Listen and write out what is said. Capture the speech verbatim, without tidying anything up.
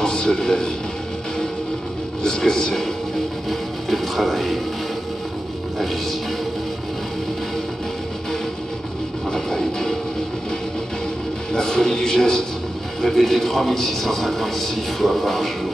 Ceux de la vie, de ce que c'est que de travailler à l'usine. On n'a pas idée. La folie du geste, répétée trois mille six cent cinquante-six fois par jour.